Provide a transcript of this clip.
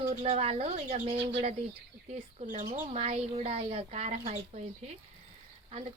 ఊర్లో వాళ్ళు ఇక మేము కూడా తీసుకున్నాము. మావి కూడా ఇక కారం అయిపోయింది. అందుకు.